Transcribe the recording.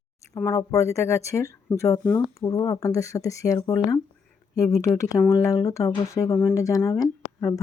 আমার অপরাজিতা গাছের যত্ন পুরো আপনাদের সাথে শেয়ার করলাম। এই ভিডিওটি কেমন লাগলো তা অবশ্যই কমেন্টে জানাবেন। আর।